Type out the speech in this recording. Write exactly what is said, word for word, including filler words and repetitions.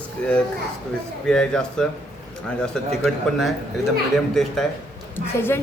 Crispy आहे जास्त आणि जास्त तिखट पण नाही, एकदम मिडियम टेस्ट आहे. शेजवान.